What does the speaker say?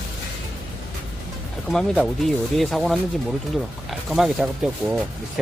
깔끔합니다. 어디에 사고 났는지 모를 정도로 깔끔하게 작업되었고.